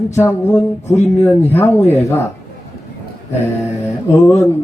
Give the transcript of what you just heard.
순창군 구림면 향우회가 어원